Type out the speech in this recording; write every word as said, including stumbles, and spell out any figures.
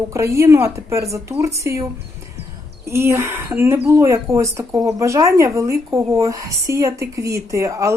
Україну, а тепер за Турцію. І не було якогось такого бажання великого сіяти квіти. Але